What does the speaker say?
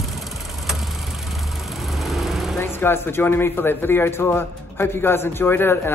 Thanks guys for joining me for that video tour. Hope you guys enjoyed it, and